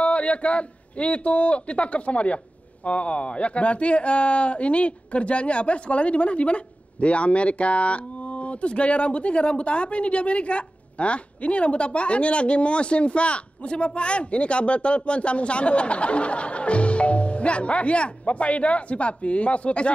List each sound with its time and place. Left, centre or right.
0.0 s a man's voice: left